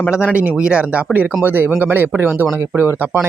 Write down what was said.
மேலே தானடி நீ உயிராக இருந்த. அப்படி இருக்கும்போது இவங்க மேலே எப்படி வந்து உனக்கு இப்படி ஒரு தப்பான